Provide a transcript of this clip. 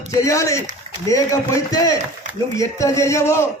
చేయాలి. లేకపోతే నువ్వు ఎట్లా చేయవో.